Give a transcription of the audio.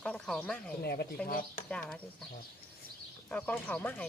กล่องข้าวมาให้ คุณแม่สวัสดีครับ จ้า สวัสดีจ้า ครับ เอากล่องข้าวมาให้